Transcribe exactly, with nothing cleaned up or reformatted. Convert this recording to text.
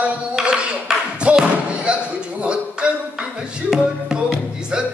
구원이요. 소리가 그중 어쩌루 끼는 시월동지선.